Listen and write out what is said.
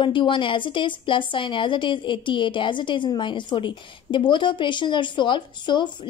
21 as it is, plus sign as it is, 88 as it is, and minus 14. The both operations are solved. So